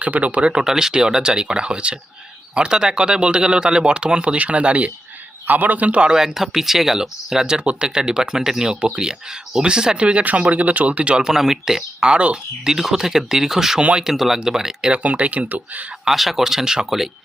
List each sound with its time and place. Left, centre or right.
0.0 s speech: right
0.5 s a man's voice: centre; by 6.0 s right
6.0 s speech: centre
14.9 s speech: right
16.0 s speech: centre